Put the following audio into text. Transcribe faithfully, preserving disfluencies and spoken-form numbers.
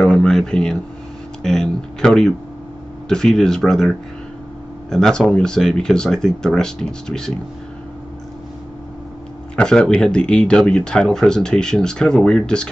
In my opinion. And Cody defeated his brother, and that's all I'm gonna say because I think the rest needs to be seen. After that, we had the A E W title presentation. It's kind of a weird disconnect.